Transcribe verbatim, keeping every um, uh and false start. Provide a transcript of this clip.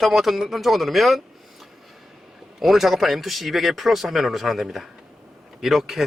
버튼 삼 초간 누르면 오늘 작업한 엠투씨 이백엘 플러스 화면으로 전환됩니다. 이렇게.